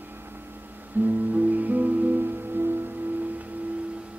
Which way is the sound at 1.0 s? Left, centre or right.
Right.